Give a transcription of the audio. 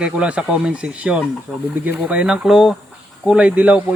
Ko lang sa comment section. So bibigyan ko kayo ng clue. Kulay dilaw po.